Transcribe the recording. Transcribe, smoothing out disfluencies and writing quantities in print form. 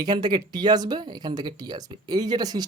এখান থেকে টি আসবে, এখান থেকে টি আসবে। এই যেটা।